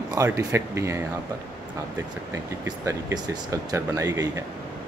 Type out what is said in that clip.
Artefact भी हैं यहाँ पर। आप देख सकते हैं कि किस तरीके से स्कल्पचर बनाई गई है।